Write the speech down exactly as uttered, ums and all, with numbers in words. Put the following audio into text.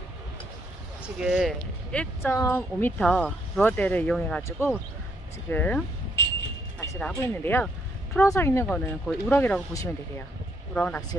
지금 일 점 오 미터 루어대를 이용해 가지고 지금 낚시를 하고 있는데요. 풀어져 있는 거는 거의 우럭이라고 보시면 되세요. 우럭 낚시.